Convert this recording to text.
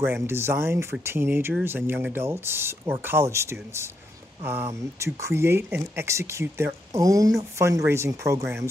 Designed for teenagers and young adults or college students to create and execute their own fundraising programs.